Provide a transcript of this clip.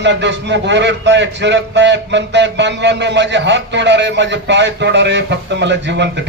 देशमुख ओरडतायत, चिरकतायत, म्हणतायत, बांधवांनो, माझे हात तोडा रे, माझे पाय तोडा रे, फक्त मला जिवंत.